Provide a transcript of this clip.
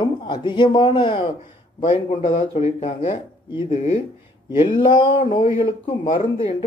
அதிகமான பயன் கொண்டதாக சொல்லியிருக்காங்க. இது எல்லா நோய்களுக்கும் மருந்து என்று.